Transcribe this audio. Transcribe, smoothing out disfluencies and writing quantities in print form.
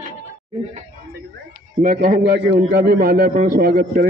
मैं कहूंगा कि उनका भी माल्यार्पण स्वागत करें।